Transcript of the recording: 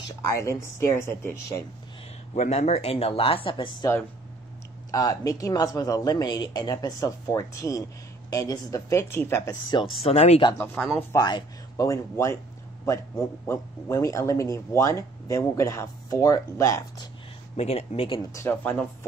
Island Stairs Edition. Remember in the last episode, Mickey Mouse was eliminated in episode 14, and this is the 15th episode, so now we got the final five, but when we eliminate one, then we're gonna have four left, making it to the final four.